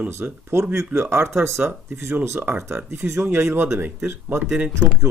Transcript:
Hızı. Por büyüklüğü artarsa difüzyon hızı artar. Difüzyon yayılma demektir. Maddenin çok yoğun